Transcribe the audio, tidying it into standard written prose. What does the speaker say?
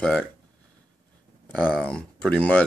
Pack. Pretty much.